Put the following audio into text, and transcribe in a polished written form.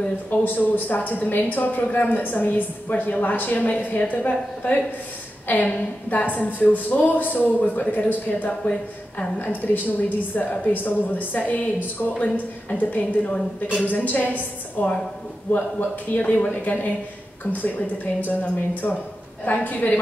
We've also started the mentor programme that some of you were here last year might have heard about. That's in full flow, so we've got the girls paired up with inspirational ladies that are based all over the city, in Scotland, and depending on the girls' interests or what career they want to get into, completely depends on their mentor. Thank you very much.